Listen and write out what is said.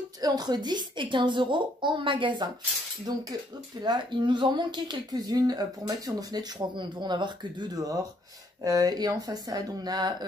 Entre 10 et 15 euros en magasin. Donc hop là, il nous en manquait quelques-unes pour mettre sur nos fenêtres. Je crois qu'on doit en avoir que deux dehors. Et en façade, on a